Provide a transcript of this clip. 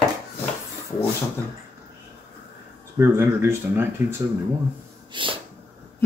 Like 4 or something. This beer was introduced in 1971.